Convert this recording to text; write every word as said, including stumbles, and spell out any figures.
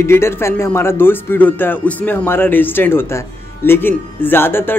Radiator fan में हमारा दो स्पीड होता है, उसमें हमारा रेजिस्टेंट होता है, लेकिन ज़्यादातर।